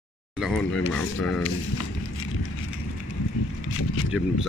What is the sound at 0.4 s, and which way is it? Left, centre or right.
Speech, centre.